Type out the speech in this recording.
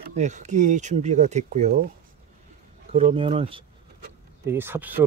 네, 흙이 준비가 됐고요. 그러면은 이 삽수로.